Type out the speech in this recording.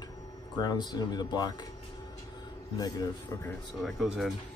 Ground's gonna be the black negative. Okay, so that goes in.